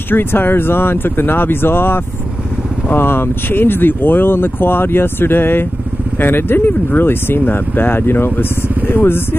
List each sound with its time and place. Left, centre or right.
0.1 s speech: left